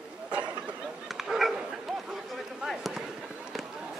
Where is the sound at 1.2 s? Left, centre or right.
Centre.